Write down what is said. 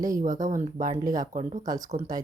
ಇವಾಗ ಒಂದು ಬಾಣಲಿಗೆ ಹಾಕ್ಕೊಂಡು ಕಲ್ಸ್ಕೊತಾ.